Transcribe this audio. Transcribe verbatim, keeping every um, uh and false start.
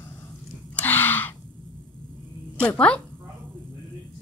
Wait, what?